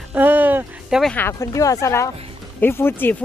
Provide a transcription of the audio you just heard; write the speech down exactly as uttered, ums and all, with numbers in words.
เออเดี๋ยวไปหาคนยั่วซะแล้วไอ้ฟูจิ